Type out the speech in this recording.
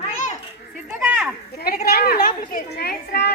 సిద్ధుగా ఇక్కడికి రాండి లోపలికి.